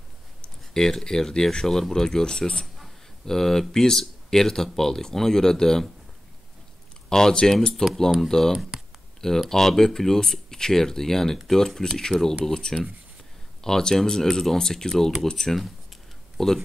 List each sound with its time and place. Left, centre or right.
0.7 s speech: centre
7.1 s speech: centre
7.8 s a sound: centre
8.2 s speech: centre
8.5 s a sound: centre
9.5 s speech: centre